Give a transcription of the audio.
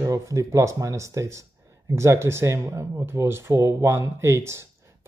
Of the plus minus states. Exactly same what was for 1/8.